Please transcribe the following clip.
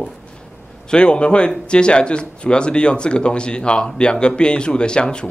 所以我们会接下来就是主要是利用这个东西哈，两个变异数的相除。